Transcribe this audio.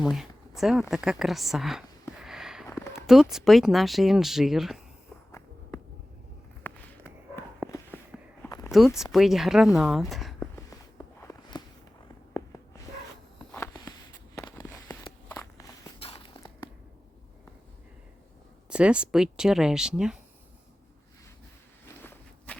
Це отака краса. Тут спить наш інжир. Тут спить гранат. Це спить черешня.